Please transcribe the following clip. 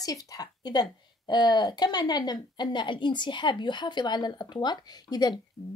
فتحة. إذا كما نعلم أن الانسحاب يحافظ على الأطوال، إذا.